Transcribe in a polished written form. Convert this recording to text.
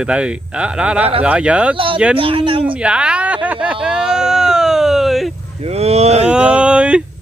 Từ từ. Đó đó đó, rồi giật dính. Dạ. Ơi.